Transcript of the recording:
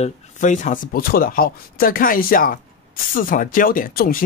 非常之不错的。好，再看一下市场的焦点重心。